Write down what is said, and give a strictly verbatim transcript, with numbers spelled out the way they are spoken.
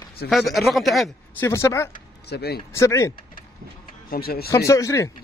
هذا الرقم تاع هذا صفر سبعة سبعين سبعين خمسة وعشرين خمسة وعشرين.